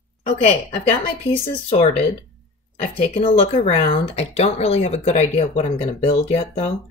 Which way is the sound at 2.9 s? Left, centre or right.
Left.